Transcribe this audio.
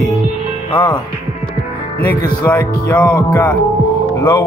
Niggas like y'all got low.